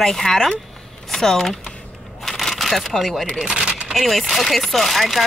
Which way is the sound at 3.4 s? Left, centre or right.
Centre.